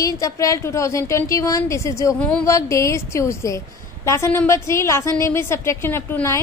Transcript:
April 2021. This is your homework. Day is Tuesday. Lesson number 3. Lesson name is subtraction up to 9.